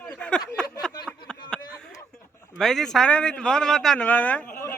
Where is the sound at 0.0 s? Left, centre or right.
Centre.